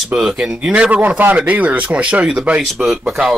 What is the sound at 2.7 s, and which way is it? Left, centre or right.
Speech, centre.